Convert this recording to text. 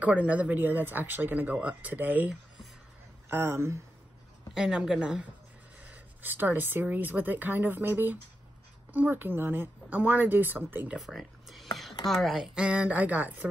Record another video that's actually going to go up today. And I'm going to start a series with it, kind of, maybe. I'm working on it. I want to do something different. All right, and I got